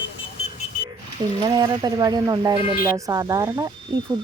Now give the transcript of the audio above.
പിന്നെ വേറെ പരിപാടിയൊന്നും ഉണ്ടായിരുന്നില്ല. സാധാരണ ഈ ഫുഡ്.